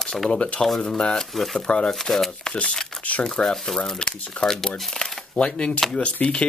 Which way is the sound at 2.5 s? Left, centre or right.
Centre.